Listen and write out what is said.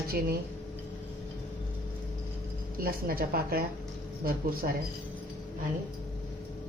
दालचिनी, लसणाच्या पाकळ्या भरपूर साऱ्या आणि.